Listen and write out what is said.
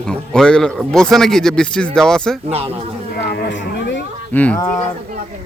হয়ে গেল। বলছে নাকি যে বীজ টিজ দেওয়া আছে? না না না, আমরা শুনিনি। আর।